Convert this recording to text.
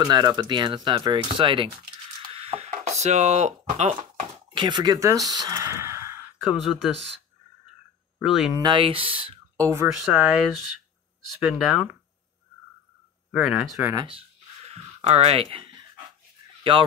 That up at the end. It's not very exciting. So, oh, can't forget this. Comes with this really nice, oversized Spindown. Very nice, very nice. All right. Y'all